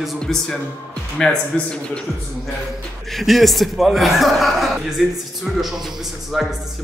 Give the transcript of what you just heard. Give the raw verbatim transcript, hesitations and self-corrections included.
Hier so ein bisschen, mehr als ein bisschen unterstützen und helfen. Hier ist der Ball. Ihr seht es, ich zögere schon so ein bisschen zu sagen, dass das hier